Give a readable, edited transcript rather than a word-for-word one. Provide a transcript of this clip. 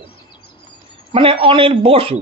মানে অনিল বসু।